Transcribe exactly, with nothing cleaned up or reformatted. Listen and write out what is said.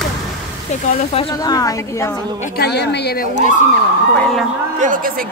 Que con los fachos. Ay, Dios. Es que ayer me llevé uno y sí me dolió. ¿Qué es lo que se